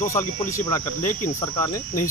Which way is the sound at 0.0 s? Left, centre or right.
Centre.